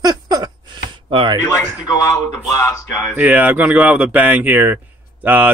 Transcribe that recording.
All right. He likes to go out with the blast, guys. Yeah, I'm going to go out with a bang here.